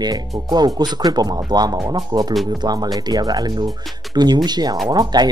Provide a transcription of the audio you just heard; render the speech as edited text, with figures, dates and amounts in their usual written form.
နဲ့ဟိုကိုကကို script ပေါ်မှာသွားမှာပေါ့နော်။ကိုကဘယ်လိုမျိုးသွားမှာလဲတယောက်ကအဲ့လိုမျိုးတူညီမှုရှိရမှာပေါ့နော်။ကိုင်း။